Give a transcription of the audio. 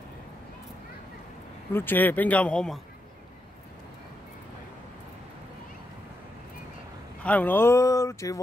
Lub tsev peb nkag mus hauv mas. Haib no, lub tsev.